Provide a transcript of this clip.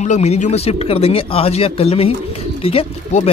हम लोग मिनी जू में शिफ्ट कर देंगे आज या कल में ही, ठीक है। वो।